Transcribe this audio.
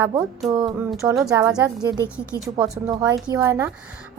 তো চলো যাওয়া যাক, যে দেখি কিছু পছন্দ হয় কি হয় না।